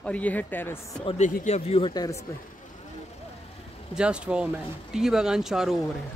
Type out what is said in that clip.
और ये है टेरेस, और देखिए क्या व्यू है टेरेस पे, just wow man. T बागान चारों ओर है।